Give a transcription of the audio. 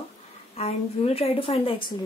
and we will try to find the acceleration.